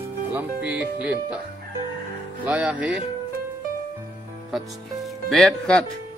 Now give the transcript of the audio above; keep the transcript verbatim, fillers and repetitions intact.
Lampi lim ta laya he khat bed khat.